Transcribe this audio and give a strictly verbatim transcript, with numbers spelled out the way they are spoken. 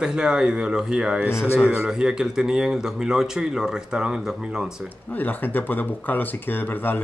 Es la ideología, esa es la Eso es. Ideología que él tenía en el dos mil ocho y lo arrestaron en el dos mil once. ¿No? Y la gente puede buscarlo si quiere, de verdad.